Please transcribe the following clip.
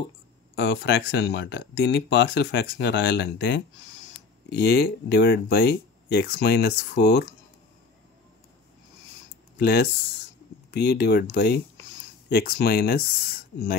Fraction అనమాట. దీన్ని partial ఫ్రాక్షన్గా రాయాలంటే a divided by x minus 4 plus b divided by x minus 9.